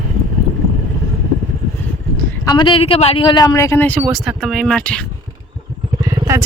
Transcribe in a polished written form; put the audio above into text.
আমাদের এদিকে বাড়ি হলে আমরা এখানে এসে বসে থাকতাম এই মাঠে। তার।